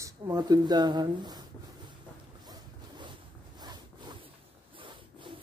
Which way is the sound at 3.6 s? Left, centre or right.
Centre.